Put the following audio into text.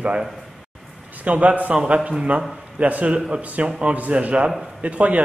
Puisqu'en semble rapidement la seule option envisageable, les trois guerriers.